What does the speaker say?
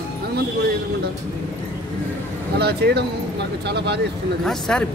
హనుమంతుడి గుడి ఎదురుగుండా అలా చేయడం నాకు చాలా బాధ ఇస్తున్నది. సార్.